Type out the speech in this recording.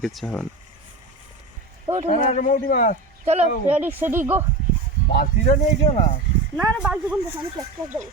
কিচ্ছু হবে না। ও ঠাকুমা। মৌটি মাছ। চলো, রেডি সেডি গো। বালতিটা নিয়ে গিয়ে না। না না, বালতি কোন আমি ক্যাচ ক্যাচ দেবো।